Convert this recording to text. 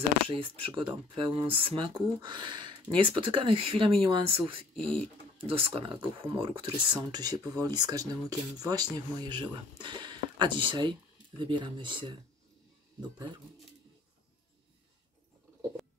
Zawsze jest przygodą pełną smaku, niespotykanych chwilami niuansów i doskonałego humoru, który sączy się powoli z każdym łykiem właśnie w moje żyły. A dzisiaj wybieramy się do Peru.